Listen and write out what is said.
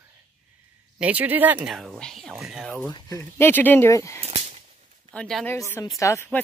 Nature do that? No, hell no. Nature didn't do it. Oh, down there's some stuff.